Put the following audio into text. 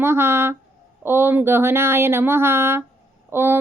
नमः. ओम गहनाय नमः. ओम.